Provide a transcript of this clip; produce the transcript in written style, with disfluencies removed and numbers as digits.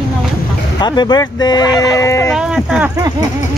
Happy birthday! Salamat.